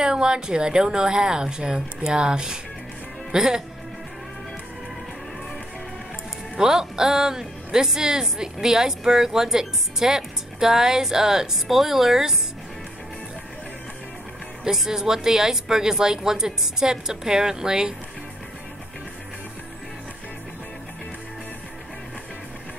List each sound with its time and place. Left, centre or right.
0.0 s speech: centre
6.5 s speech: centre
14.6 s speech: centre